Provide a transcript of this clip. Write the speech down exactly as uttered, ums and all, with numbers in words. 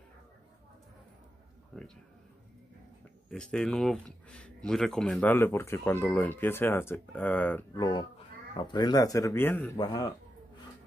Este nudo muy recomendable porque cuando lo empieces a hacer, a, lo aprenda a hacer bien, vas a